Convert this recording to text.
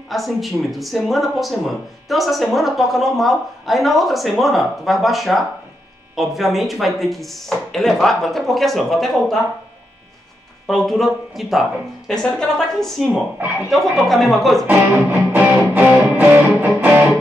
A centímetro, semana por semana. Então essa semana toca normal, aí na outra semana tu vai baixar, obviamente vai ter que elevar, até porque assim, ó, vou até voltar para a altura que tava. Percebe que ela tá aqui em cima, ó. Então eu vou tocar a mesma coisa.